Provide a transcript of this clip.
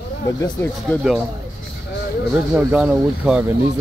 But this looks good though. Original Ghana wood carving. These